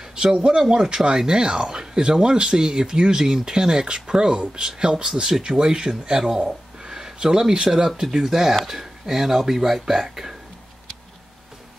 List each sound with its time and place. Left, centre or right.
0.1 s speech: centre